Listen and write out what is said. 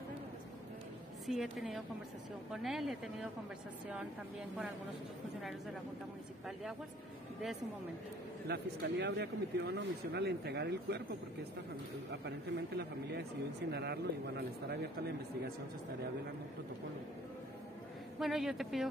Sí, he tenido conversación con él, he tenido conversación también con algunos otros funcionarios de la Junta Municipal de Aguas de su momento. La Fiscalía habría cometido una omisión al entregar el cuerpo porque aparentemente la familia decidió incinerarlo y bueno, al estar abierta la investigación se estaría violando un protocolo. Bueno, yo te pido